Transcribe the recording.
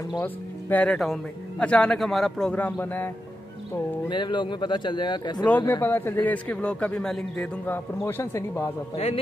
Mask बहरिया town में। अचानक हमारा प्रोग्राम बना है, तो मेरे व्लॉग में पता चल जाएगा कैसे व्लॉग में पता चल जाएगा। इसके व्लॉग का भी मैं लिंक दे दूंगा, प्रमोशन से नहीं बात आता है।